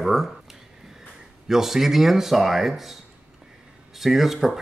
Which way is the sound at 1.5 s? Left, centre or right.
Centre.